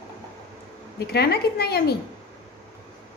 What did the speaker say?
दिख रहा है ना कितना यमी।